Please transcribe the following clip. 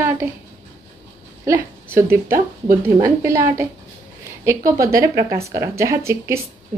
ଅଟେ। ହେଲା, ସୁଦୀପ୍ତ ବୁଦ୍ଧିମାନ ପିଲା ଅଟେ। ଏକ ପଦରେ ପ୍ରକାଶ କର। ଯାହା।